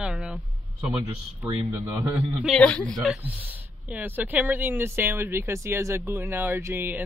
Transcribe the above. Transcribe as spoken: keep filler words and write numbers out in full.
I don't know. Someone just screamed in the, in the Yeah. parking deck. Yeah, so Cameron's eating this sandwich because he has a gluten allergy. And